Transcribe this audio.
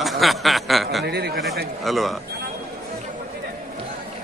ಅಲ್ವಾ?